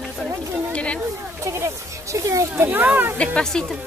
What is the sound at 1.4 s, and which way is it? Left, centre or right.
Speech, right.